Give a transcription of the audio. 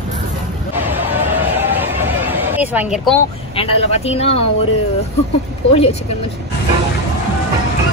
Rice வாங்கியிருக்கோம். And அதில் பார்த்தீங்கன்னா ஒரு கோழி வச்சுக்கணும்.